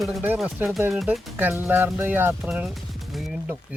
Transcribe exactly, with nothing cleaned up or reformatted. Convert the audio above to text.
എടുക്കട്ടെ. റെസ്റ്റ് എടുത്ത് കഴിഞ്ഞിട്ട് കല്ലാറിന്റെ യാത്രകൾ വീണ്ടും.